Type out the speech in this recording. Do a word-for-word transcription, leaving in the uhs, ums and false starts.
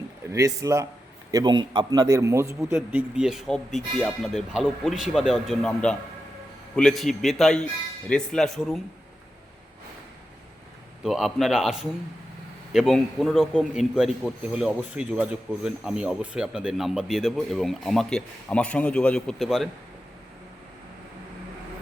রেসলা এবং আপনাদের মজবুতের দিক দিয়ে, সব দিক দিয়ে আপনাদের ভালো পরিষেবা দেওয়ার জন্য আমরা খুলেছি বেতাই রেসলা শোরুম। তো আপনারা আসুন এবং কোনো রকম ইনকোয়ারি করতে হলে অবশ্যই যোগাযোগ করবেন। আমি অবশ্যই আপনাদের নাম্বার দিয়ে দেবো এবং আমাকে আমার সঙ্গে যোগাযোগ করতে পারেন।